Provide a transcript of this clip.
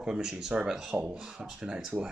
Machine. Sorry about the hole. I've just been out to